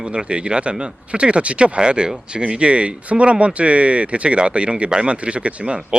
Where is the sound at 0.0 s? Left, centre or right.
Centre.